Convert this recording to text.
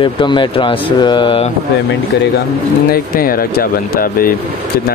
Crypto में transfer payment करेगा। देखते हैं यार क्या बनता है अभी, कितना।